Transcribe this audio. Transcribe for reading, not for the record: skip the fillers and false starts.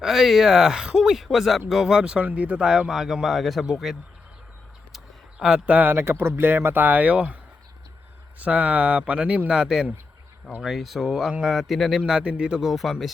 Ay, huwi, what's up, GoFam? So, nandito tayo maagang maaga sa bukid. At nagka-problema tayo sa pananim natin. Okay, so ang tinanim natin dito, GoFam, is